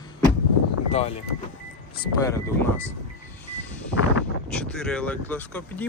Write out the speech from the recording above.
Далі спереду у нас 4 електросклопідіймачі.